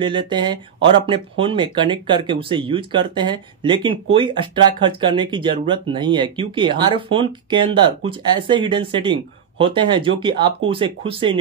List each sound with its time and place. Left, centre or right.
0.0 s speech: centre